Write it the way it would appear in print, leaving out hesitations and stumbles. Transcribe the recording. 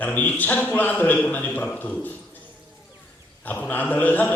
कारण इच्छाच मुळे आंधळेपणाने प्राप्त होती. आपण आंधळ झालो.